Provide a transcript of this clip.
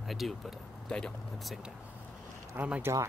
I do, but I don't at the same time. Oh my god.